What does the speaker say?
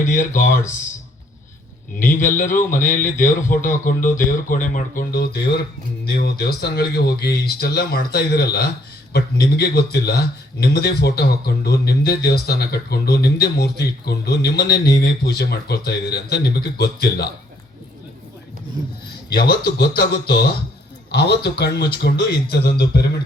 Dear Gods, ನೀವೆಲ್ಲರೂ ಮನೆಯಲ್ಲಿ ದೇವ್ರ ಫೋಟೋ ಹಾಕೊಂಡು, ದೇವ್ರ ಕೋಣೆ ಮಾಡ್ಕೊಂಡು, ನೀವು ದೇವಸ್ಥಾನಗಳಿಗೆ ಹೋಗಿ ಇಷ್ಟೆಲ್ಲ ಮಾಡ್ತಾ ಇದೀರಲ್ಲ, ಬಟ್ ನಿಮಗೆ ಗೊತ್ತಿಲ್ಲ, ನಿಮ್ಮದೇ ಫೋಟೋ ಹಾಕೊಂಡು, ನಿಮ್ಮದೇ ದೇವಸ್ಥಾನ ಕಟ್ಕೊಂಡು, ನಿಮ್ಮದೇ ಮೂರ್ತಿ ಇಟ್ಕೊಂಡು, ನಿಮ್ಮನ್ನೇ ನೀವೇ ಪೂಜೆ ಮಾಡ್ಕೊಳ್ತಾ ಇದೀರಿ ಅಂತ ನಿಮಗೆ ಗೊತ್ತಿಲ್ಲ. ಯಾವತ್ತು ಗೊತ್ತಾಗುತ್ತೋ ಆವತ್ತು ಕಣ್ಣು ಮುಚ್ಕೊಂಡು ಇಂಥದೊಂದು ಪಿರಮಿಡ್.